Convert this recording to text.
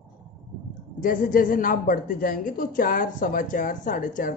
जैसे जैसे नाप बढ़ते जाएंगे तो 4, 4.25, 4.5।